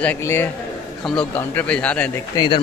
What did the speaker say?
के लिए हम लोग काउंटर पे जा रहे हैं, देखते हैं इधर।